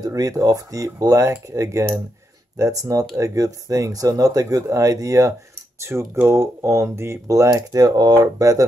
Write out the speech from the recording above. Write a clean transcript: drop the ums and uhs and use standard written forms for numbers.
Rid of the black again. That's not a good thing. So not a good idea to go on the black. There are better.